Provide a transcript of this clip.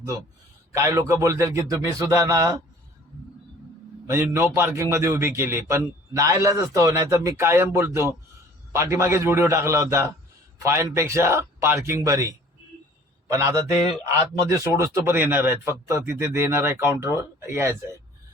काय लोक बोलतील की तुम्ही सुद्धा ना म्हणजे नो पार्किंगमध्ये उभी केली, पण नाहीलाच असतो. नाही तर मी कायम बोलतो, पाठीमागेच व्हिडिओ टाकला होता, फाईनपेक्षा पार्किंग बरी. पण आता ते आतमध्ये सोडूस पण येणार आहेत, फक्त तिथे देणार आहे काउंटरवर यायचं आहे.